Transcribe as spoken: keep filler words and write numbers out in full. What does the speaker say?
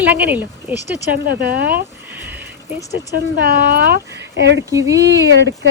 ಹಂಗೇನಿಲ್ಲ. ಎಷ್ಟು ಚಂದ ಅದ, ಎಷ್ಟು ಚಂದ. ಎರಡು ಕಿವಿ, ಎರಡು ಕೈ.